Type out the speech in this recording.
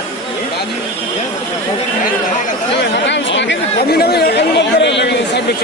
अभी।